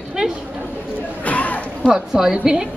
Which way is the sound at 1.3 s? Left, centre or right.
Left.